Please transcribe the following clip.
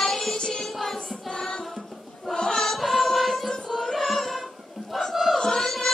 Ishi kwa staha, wawapa watu furaha, kwa kuona.